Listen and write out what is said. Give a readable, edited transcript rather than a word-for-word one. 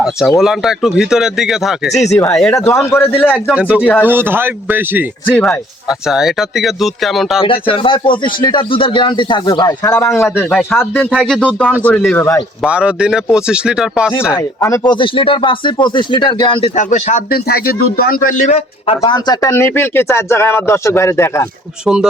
আচ্ছা, ওলানটা একটু ভিতরের দিকে থাকে। জি জি ভাই, এটা দহন করে দিলে একদম চিটি হয়। কিন্তু দুধ হয় বেশি। জি ভাই। আচ্ছা, এটার থেকে দুধ কেমন টানতেছেন? এটা ভাই 25 লিটার দুধের গ্যারান্টি থাকবে ভাই, সারা বাংলাদেশ ভাই। 7 দিন থেকে দুধ দহন করে নেবে ভাই। 12 দিনে 25 লিটার পাচ্ছে। জি ভাই, আমি 25 লিটার পাচ্ছি, 25 লিটার গ্যারান্টি থাকবে। 7 দিন থেকে দুধ দহন করে নিবে। আর বাঞ্চারটা নিপিল কি চার জায়গায় আমার দর্শক ভাইরে দেখান। খুব সুন্দর।